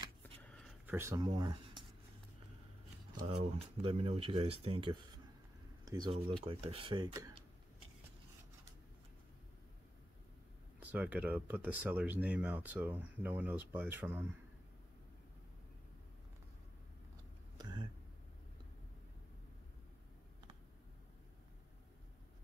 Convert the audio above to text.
For some more. Let me know what you guys think if these all look like they're fake. So I could put the seller's name out so no one else buys from them. What the heck?